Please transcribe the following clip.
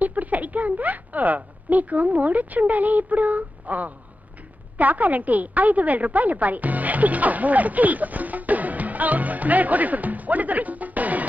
ఇప్పుడు సరిగ్గా ఉందా? మీకు మూడొచ్చుండాలి. ఇప్పుడు తాకాలంటే 5,000 రూపాయలు ఇవ్వాలి. కోటేశ్వరి, కోటేశ్వరి.